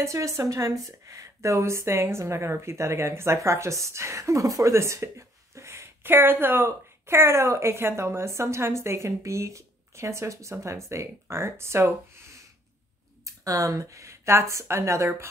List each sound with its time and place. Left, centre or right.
0.0 s speech: right
13.2 s a sound: right
14.5 s speech: right